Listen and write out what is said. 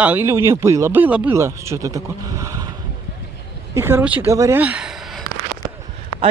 Или у них было что-то такое. И, короче говоря,